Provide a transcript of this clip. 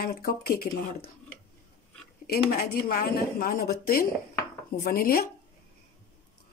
نعمل كب كيك النهارده. إيه المقادير معانا؟ معانا بيضتين وفانيليا.